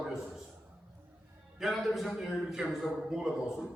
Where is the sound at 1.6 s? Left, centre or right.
Centre.